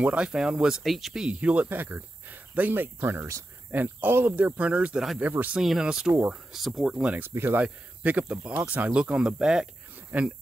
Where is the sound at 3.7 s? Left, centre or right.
Right.